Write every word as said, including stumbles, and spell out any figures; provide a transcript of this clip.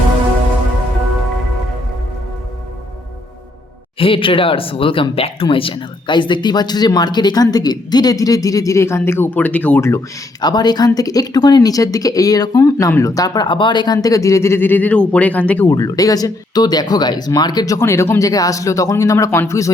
Hey traders, welcome back to my channel. Guys, দেখতেই পাচ্ছ যে মার্কেট এখান থেকে ধীরে ধীরে ধীরে ধীরে এখান থেকে উপরের দিকে উঠলো, আবার এখান থেকে একটুখানি নিচের দিকে এই এরকম নামলো, তারপর আবার এখান থেকে ধীরে ধীরে ধীরে ধীরে উপরে এখান থেকে উঠলো, ঠিক আছে? তো দেখো গাইস, মার্কেট যখন এরকম জায়গায় আসলো তখন কিন্তু আমরা কনফিউজ।